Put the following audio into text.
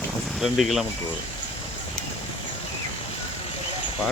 2 kilometre வரும்.